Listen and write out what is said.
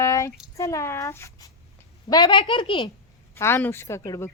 चला. Bye bye कर की. अनुष्काकडे बघ.